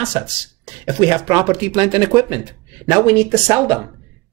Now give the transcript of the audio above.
Assets. If we have property, plant, and equipment, now we need to sell them.